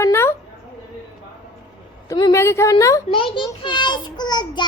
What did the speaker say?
না? তুমি ম্যাগি খাবেন না? ম্যাগি খাই স্কুলে।